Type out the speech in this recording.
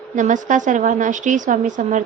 नमस्कार सर्वांना, श्री स्वामी समर्थ.